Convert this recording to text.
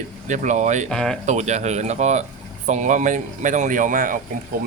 เรียบร้อย อ่าฮะ ตูดอย่าเหินแล้วก็ทรงก็ไม่ต้องเลี้ยวมากเอาคมๆ